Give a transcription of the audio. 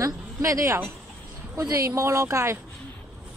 啊，咩都有，好似摩羅街。